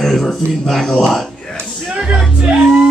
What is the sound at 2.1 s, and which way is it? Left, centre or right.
Music, right.